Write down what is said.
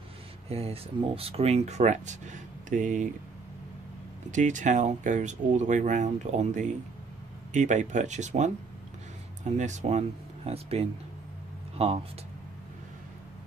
Here's more screen correct. The detail goes all the way round on the eBay purchase one, and this one has been halved.